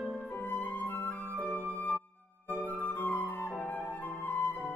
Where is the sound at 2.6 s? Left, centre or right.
Left.